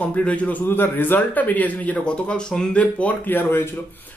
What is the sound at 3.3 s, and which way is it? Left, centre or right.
Speech, left.